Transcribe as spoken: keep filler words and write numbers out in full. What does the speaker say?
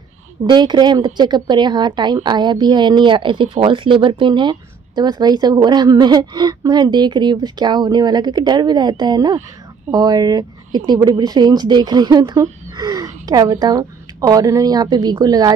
देख रहे हैं, मतलब चेकअप करें, हाँ टाइम आया भी है या नहीं, ऐसे false labour pain है। तो बस वही सब हो रहा है। मैं मैं देख रही हूँ बस क्या होने वाला, क्योंकि डर भी रहता है ना। और इतनी बड़ी बड़ी सिरिंज देख रही हूँ तो क्या बताऊँ। और उन्होंने यहाँ पे we go लगा।